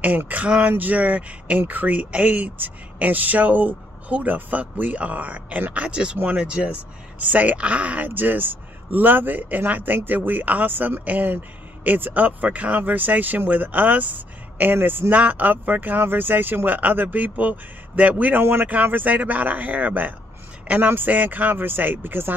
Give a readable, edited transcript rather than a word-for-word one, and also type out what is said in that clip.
And conjure and create and show who the fuck we are. And I just want to just say I just love it. And I think that we awesome. And it's up for conversation with us. And it's not up for conversation with other people that we don't want to conversate about our hair about. And I'm saying conversate because I